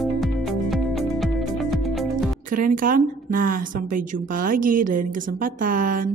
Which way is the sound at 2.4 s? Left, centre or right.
Right.